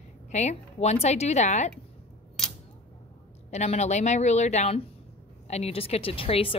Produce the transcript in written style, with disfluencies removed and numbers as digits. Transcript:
Okay, once I do that, then I'm gonna lay my ruler down and you just get to trace